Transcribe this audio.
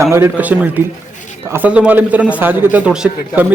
चांगले रेट कसे मिळतील. तर असा जो माल आहे मित्रांनो, साहजिकरित्या थोडेसे कमी.